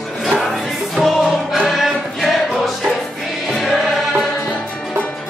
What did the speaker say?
Raz i słupem w niebo się wzbije.